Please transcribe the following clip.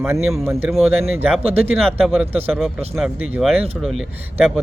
माननीय मंत्री महोदयांनी ज्या पद्धतीनं आतापर्यंत सर्व प्रश्न अगदी जिव्हाळ्याने सोडवले त्या.